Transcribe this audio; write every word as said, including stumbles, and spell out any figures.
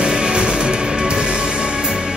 (no speech)